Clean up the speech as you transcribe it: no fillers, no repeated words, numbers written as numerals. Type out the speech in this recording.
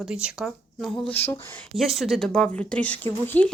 Водичка, наголошу. Я сюди добавлю трішки вугілля.